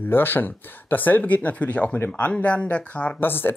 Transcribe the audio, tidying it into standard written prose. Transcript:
Löschen. Dasselbe geht natürlich auch mit dem Anlernen der Karten. Das ist